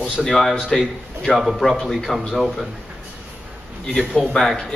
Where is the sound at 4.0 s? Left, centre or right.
Centre.